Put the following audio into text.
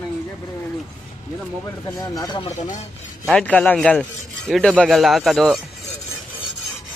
ಬರೀ ಏನೋ ಮೊಬೈಲ್ ಇಡ್ತಾನೆ, ನಾಟಕ ಮಾಡ್ತಾನೆ. ನಾಟಕ ಅಲ್ಲ ಅಂಕಲ್, ಯೂಟ್ಯೂಬಾಗೆಲ್ಲ ಹಾಕೋದು.